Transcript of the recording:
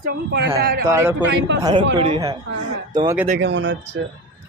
হ্যাঁ, তো আরও করি, আরও করি, হ্যাঁ। তোমাকে দেখে মনে হচ্ছে।